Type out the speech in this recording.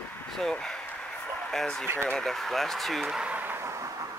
So, as you've heard, like the last two.